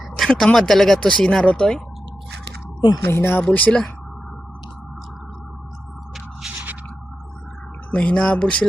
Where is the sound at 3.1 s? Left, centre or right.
Left.